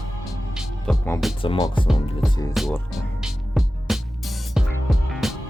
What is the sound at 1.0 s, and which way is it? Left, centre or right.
Music, centre.